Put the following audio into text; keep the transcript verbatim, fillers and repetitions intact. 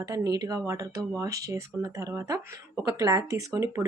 నీట్గా వాటర్తో వాష్ చేసుకున్న తర్వాత ఒక క్లాత్ తీసుకొని పొడి.